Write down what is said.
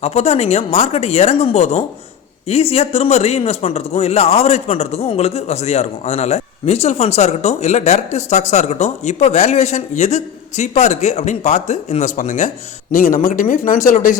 அப்போ தான் நீங்கள் மார்க்கெட் இறங்கும் போதும் ஈஸியாக திரும்ப ரீஇன்வெஸ்ட் பண்ணுறதுக்கும் இல்லை ஆவரேஜ் பண்ணுறதுக்கும் உங்களுக்கு வசதியாக இருக்கும். அதனால் மியூச்சுவல் ஃபண்ட்ஸாக இருக்கட்டும், இல்லை டேரக்ட் ஸ்டாக்ஸாக இருக்கட்டும், இப்போ வேல்யூவேஷன் எது சீப்பாக இருக்குது அப்படின்னு பார்த்து இன்வெஸ்ட் பண்ணுங்கள். நீங்கள் நம்மக்கிட்டையுமே ஃபினான்ஷியல் அட்வைஸ்.